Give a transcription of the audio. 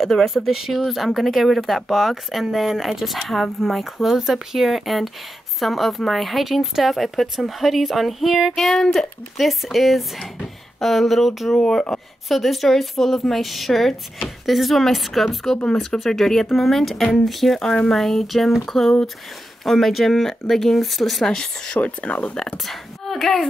The rest of the shoes. I'm gonna get rid of that box, and then I just have my clothes up here and some of my hygiene stuff. I put some hoodies on here, and this is a little drawer. So this drawer is full of my shirts. This is where my scrubs go, but my scrubs are dirty at the moment. And here are my gym clothes, or my gym leggings slash shorts and all of that. Oh guys,